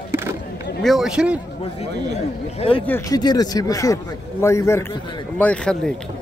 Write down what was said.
120. كي داير السي؟ بخير، الله يبارك فيك، الله يخليك.